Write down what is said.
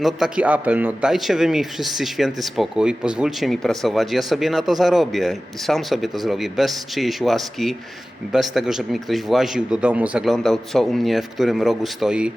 No taki apel, no dajcie wy mi wszyscy święty spokój, pozwólcie mi pracować, ja sobie na to zarobię. Sam sobie to zrobię, bez czyjejś łaski, bez tego, żeby mi ktoś właził do domu, zaglądał, co u mnie w którym rogu stoi.